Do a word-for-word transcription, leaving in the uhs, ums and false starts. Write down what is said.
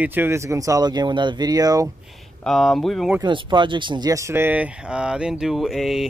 YouTube, this is Gonzalo again with another video. Um, we've been working on this project since yesterday. Uh, I didn't do a